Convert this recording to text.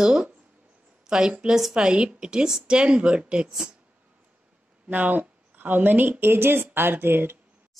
So 5 plus 5, it is 10 vertex. Now how many edges are there?